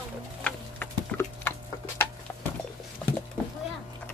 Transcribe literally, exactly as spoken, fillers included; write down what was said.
누구야?